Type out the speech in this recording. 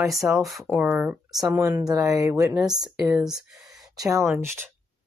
Myself or someone that I witness is challenged.